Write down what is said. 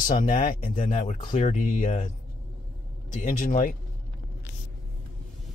On that, and then that would clear the engine light.